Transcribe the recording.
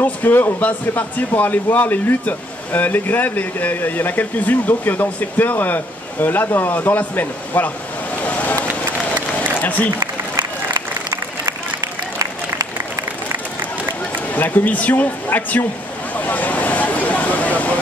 Qu'on va se répartir pour aller voir les luttes, les grèves, il y en a quelques-unes donc dans le secteur là dans la semaine. Voilà. Merci. La commission Action.